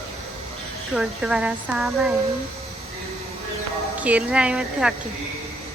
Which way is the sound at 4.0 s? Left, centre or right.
Centre.